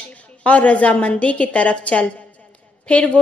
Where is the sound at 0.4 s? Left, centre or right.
Left.